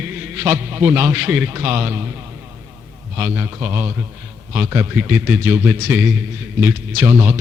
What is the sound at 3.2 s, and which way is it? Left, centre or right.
A man's voice, right.